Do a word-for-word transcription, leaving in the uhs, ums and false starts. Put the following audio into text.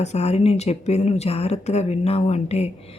ఒకసారి నేను చెప్పేది నువ్వు జాగ్రత్తగా విన్నావు అంటే.